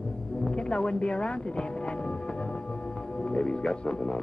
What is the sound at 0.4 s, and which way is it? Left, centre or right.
Speech, left.